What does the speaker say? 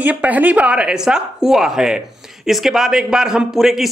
ये पहली बार ऐसा हुआ है। इसके बाद एक बार हम पूरे की